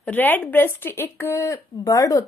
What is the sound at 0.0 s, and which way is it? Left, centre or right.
Speech, left.